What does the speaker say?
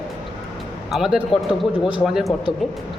আমাদের কর্তব্য, যুব সমাজের কর্তব্য।